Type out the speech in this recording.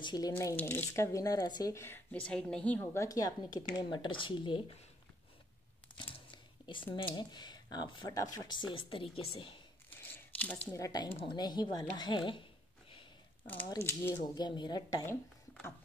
छीले। नहीं नहीं, इसका विनर ऐसे डिसाइड नहीं होगा कि आपने कितने मटर छीले। इसमें आप फटाफट से इस तरीके से, बस मेरा टाइम होने ही वाला है और ये हो गया मेरा टाइम अप।